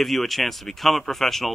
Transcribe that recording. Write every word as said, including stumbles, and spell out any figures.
Give you a chance to become a professional.